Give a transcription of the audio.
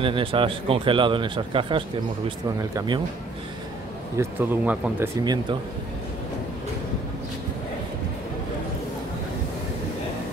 Congelado en esas cajas que hemos visto en el camión, y es todo un acontecimiento.